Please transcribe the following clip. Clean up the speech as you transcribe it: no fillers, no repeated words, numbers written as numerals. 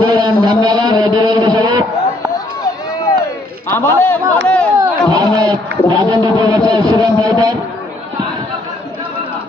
Dhamnagar ready ରହିବେ ସବୁ। Rajendrapur versus Shriram fighter.